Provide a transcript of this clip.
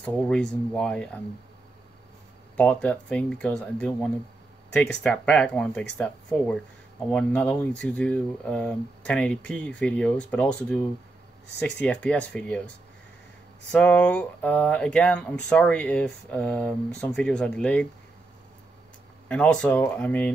The whole reason why I bought that thing, because I didn't want to take a step back. I want to take a step forward. I want not only to do 1080p videos, but also do 60 FPS videos. So again, I'm sorry if some videos are delayed. And also, I mean,